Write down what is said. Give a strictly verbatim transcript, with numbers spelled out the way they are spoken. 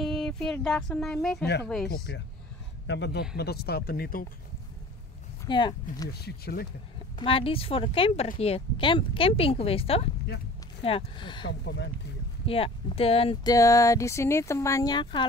Vierdaagse Nijmegen Ja, geweest. Klopt, ja. Ja, maar dat, maar dat staat er niet op. Ja. Je ziet ze liggen. Maar die is voor de camper hier. Camp, camping geweest, toch? Ja. Ja. Het kampement hier. Ya, dan de, di sini temannya kalau.